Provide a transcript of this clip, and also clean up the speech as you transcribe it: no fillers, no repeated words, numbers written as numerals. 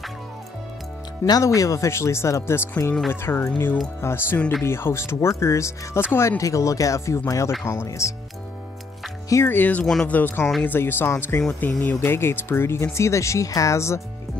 Now that we have officially set up this queen with her new soon-to-be host workers, let's go ahead and take a look at a few of my other colonies. Here is one of those colonies that you saw on screen with the Neogagates brood. You can see that she has